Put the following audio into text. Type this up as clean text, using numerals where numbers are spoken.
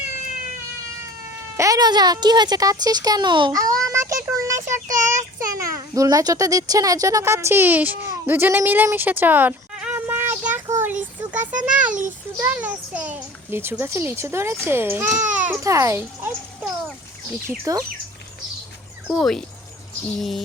এই রোজা, কি হয়েছে, কাঁদছিস কেন? ও আমাকে দোলনায় চড়তে যাচ্ছে না। দোলনায় চড়তে দিচ্ছে না, এর জন্য কাঁদছিস? দুজনে মিলেমিশে চড়। আমার দেখো লিচু গাছে না লিচু ধরেছে। লিচু গাছে লিচু ধরেছে? হ্যাঁ। কোথায়? এই তো। দেখি তো, কই? ই।